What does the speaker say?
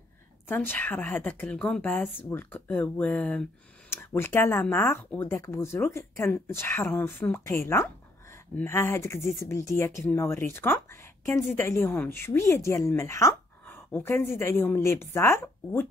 تنشحر هذاك الكومباس والكالامار وداك بوزروك، كنشحرهم في مقيله مع هذيك زيت بلديه كيف ما وريتكم. كنزيد عليهم شوية ديال الملحة وكنزيد عليهم الابزار.